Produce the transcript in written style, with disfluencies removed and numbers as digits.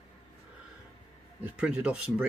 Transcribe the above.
It's printed off some bricks.